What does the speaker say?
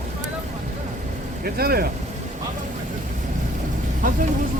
괜찮아요. 한 소리 벌써.